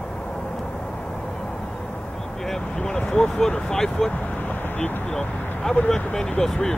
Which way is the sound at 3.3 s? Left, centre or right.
Centre.